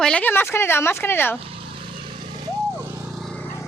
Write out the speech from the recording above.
ভয় লাগে? মাঝখানে যাও, মাঝখানে যাও।